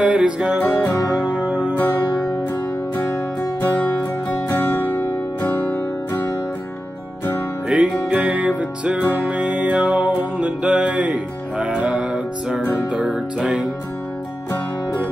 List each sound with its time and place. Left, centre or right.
0.0 s music: centre
0.6 s music: left
1.4 s music: centre
1.8 s music: left
3.6 s music: left
7.6 s music: centre